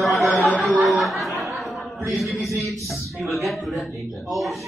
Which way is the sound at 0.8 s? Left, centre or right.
Centre.